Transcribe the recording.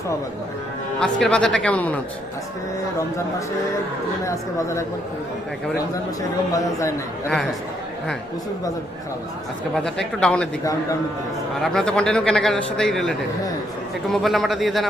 সব একবারে। আজকের বাজারটা কেমন মনে হচ্ছে? আজকে রমজান মাসের তুলনায় আজকে বাজার একবার খুবই কম। একেবারে। রমজান মাসে এরকম বাজার যায় নাই, এত সস্তা। প্রচুর বাজার খারাপ আছে। আজকে বাজারটা একটু ডাউনের দিকে। ডাউন দিকে আছে। আর আপনার তো কন্টিনিউ কেনাকাটার সাথেই রিলেটেড। হ্যাঁ। একটু মোবাইল নাম্বারটা দিয়ে দেন।